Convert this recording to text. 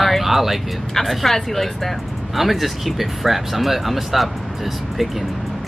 I like it. I'm surprised he likes that. I'm gonna just keep it fraps. I'm gonna stop just picking.